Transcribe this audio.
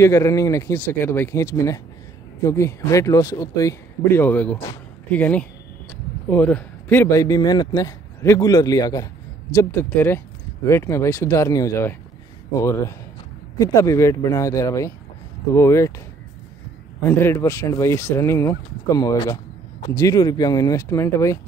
अगर रनिंग ने खींच सके तो भाई खींच भी नहीं, क्योंकि वेट लॉस उतना ही बढ़िया होवेगो, ठीक है नी। और फिर भाई भी मेहनत ने रेगुलर लिया कर जब तक तेरे वेट में भाई सुधार नहीं हो जावे। और कितना भी वेट बना है तेरा भाई, तो वो वेट 100% भाई इस रनिंग में कम होएगा। 0 रुपया में इन्वेस्टमेंट है भाई।